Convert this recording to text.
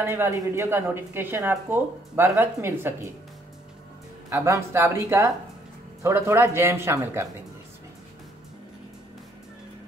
आने वाली वीडियो का नोटिफिकेशन आपको बर वक्त मिल सके। अब हम स्ट्रॉबेरी का थोड़ा थोड़ा जैम शामिल कर देंगे इसमें।